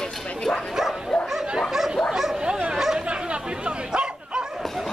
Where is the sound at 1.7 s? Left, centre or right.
Centre.